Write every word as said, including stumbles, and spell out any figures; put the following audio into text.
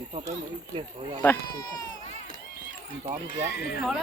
Ba.